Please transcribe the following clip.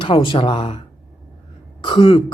ฒ่าชรา คืบ